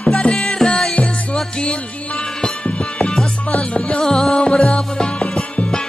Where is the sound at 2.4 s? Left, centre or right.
Centre.